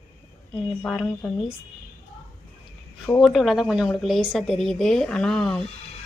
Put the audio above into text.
நீங்கள் பாருங்கள் ஃபேமிலிஸ், ஃபோட்டோவில் தான் கொஞ்சம் உங்களுக்கு லேசாக தெரியுது. ஆனால்.